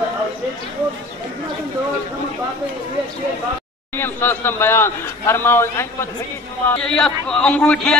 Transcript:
بیان فرماوان امہ پتہٕ حدیث مبارک یتھ انگوٹھی۔